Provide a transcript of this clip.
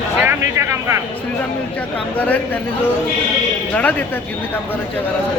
श्रीराम मिलच्या कामगार. श्रीराम मिलच्या कामगार आहेत, त्यांनी जो लढा देत आहेत गिरणी कामगारांच्या घरासाठी.